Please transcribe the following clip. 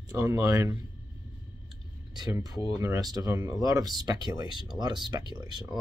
Online, Tim Pool and the rest of them, a lot of speculation, a lot of speculation, a